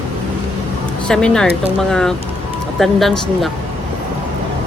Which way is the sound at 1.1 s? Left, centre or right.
Centre.